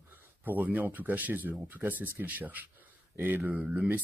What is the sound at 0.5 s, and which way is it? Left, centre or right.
Speech, right.